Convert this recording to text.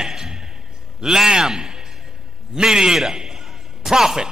Lamb, mediator, prophet.